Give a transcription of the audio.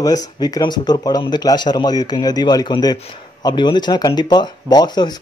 Verse Vikram சொல்லிட்டு ஒரு படம் வந்து கிளாஷ் ஆகிற மாதிரி இருக்குங்க தீபாவளிக்கு வந்து. அப்படி வந்துச்சுன்னா கண்டிப்பாக பாக்ஸ் ஆஃபீஸ்.